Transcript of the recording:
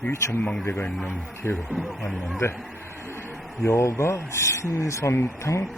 이 전망대가 있는 길 왔는데 여가 신선탕